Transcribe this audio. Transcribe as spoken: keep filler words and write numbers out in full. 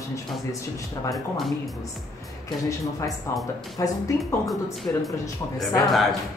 A gente fazer esse tipo de trabalho com amigos, que a gente não faz pauta. Faz um tempão que eu tô te esperando pra gente conversar. É verdade.